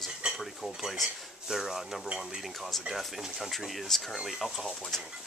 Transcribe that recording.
A pretty cold place. Their number one leading cause of death in the country is currently alcohol poisoning.